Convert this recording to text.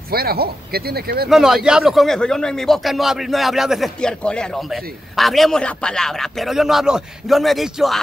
Fuera Jo, ¿qué tiene que ver? No, no, al diablo con eso. Yo no en mi boca no he hablado de ese estiércolero, hombre. Sí. Hablemos la palabra, pero yo no hablo, yo no he dicho.